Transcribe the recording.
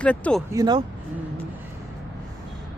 Too.